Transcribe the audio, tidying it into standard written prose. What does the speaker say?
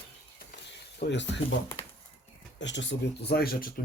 To jest chyba, jeszcze sobie tu zajrzę, czy tu